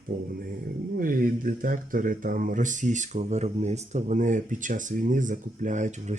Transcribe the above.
Повний. Ну і детектори там російського виробництва, вони під час війни закупляють в